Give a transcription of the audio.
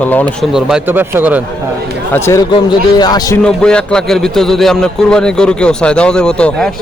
অনেক সুন্দর। ভাই তো ব্যবসা করেন? আচ্ছা, এরকম যদি 80, 90, 1 লাখের ভিতর যদি আপনার কুরবানির গরু কেউ চায়, দেওয়া যাবে তো?